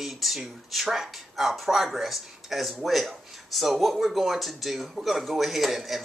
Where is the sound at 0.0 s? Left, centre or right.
Centre.